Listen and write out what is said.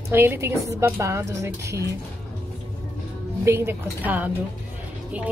Aí ele tem esses babados aqui, bem decotado. E